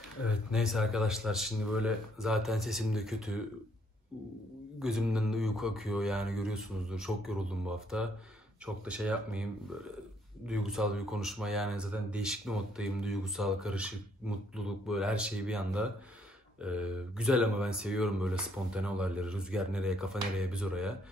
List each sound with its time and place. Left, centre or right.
0.5 s speech: centre
4.7 s speech: centre